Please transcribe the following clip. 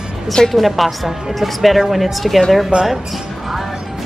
This is our tuna pasta. It looks better when it's together, but